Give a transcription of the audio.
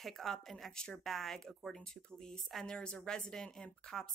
Pick up an extra bag, according to police. And there is a resident in Pocopson